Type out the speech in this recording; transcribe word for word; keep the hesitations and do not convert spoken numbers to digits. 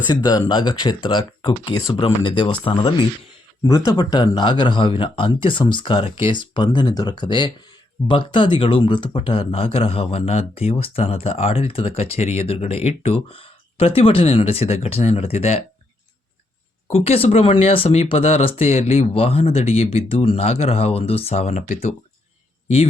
ಪ್ರಸಿದ್ಧ ನಾಗಕ್ಷೇತ್ರ ಕುಕ್ಕೆ ಸುಬ್ರಹ್ಮಣ್ಯ ದೇವಸ್ಥಾನದಲ್ಲಿ ಮೃತಪಟ್ಟ ನಾಗರಹಾವಿನ ಅಂತ್ಯ ಸಂಸ್ಕಾರಕ್ಕೆ ಸ್ಪಂದನೆ ದೊರಕದೆ ಭಕ್ತಾದಿಗಳು ಮೃತಪಟ್ಟ ನಾಗರಹಾವನ್ನು ದೇವಸ್ಥಾನದ ಆಡಳಿತದ ಕಚೇರಿ ಎದುರುಗಡೆ ಇಟ್ಟು ಪ್ರತಿಭಟನೆ ನಡೆಸಿದ ಘಟನೆ ನಡೆದಿದೆ. ಕುಕ್ಕೆ ಸುಬ್ರಹ್ಮಣ್ಯ ಸಮೀಪದ ರಸ್ತೆಯಲ್ಲಿ ವಾಹನದಡಿಗೆ ಬಿದ್ದು ನಾಗರಹಾವೊಂದು ಸಾವನ್ನಪ್ಪಿತು. ಈ.